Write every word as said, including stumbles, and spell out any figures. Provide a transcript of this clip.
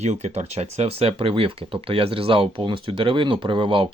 Гілки торчать. Це все прививки. Тобто я зрізав повністю деревину, прививав.